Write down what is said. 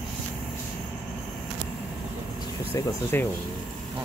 티슈 새거 쓰세요.